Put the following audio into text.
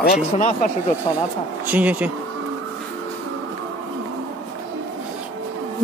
要吃哪合适就吃哪菜。行行行。